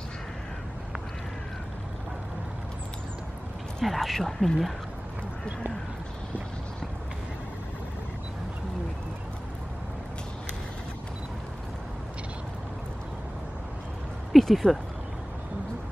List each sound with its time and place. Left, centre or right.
3.8 s speech: centre
14.5 s speech: centre